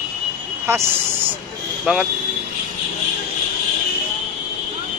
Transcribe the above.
Khas banget.